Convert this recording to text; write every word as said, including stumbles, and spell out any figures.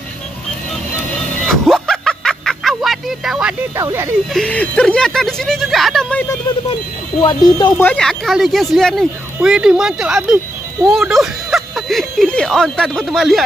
Wadidaw, wadidaw, lihat nih. Ternyata di sini juga ada mainan teman-teman. Wadidaw, banyak kali guys, lihat nih. Wih, mantul habis. Waduh. Ini onta teman-teman, lihat.